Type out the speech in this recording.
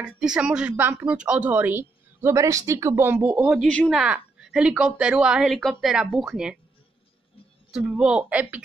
Ty sa môžeš bumpnúť od hory, zoberieš sticky bombu, hodíš ju na helikopteru a helikoptera buchne. To by bol epic.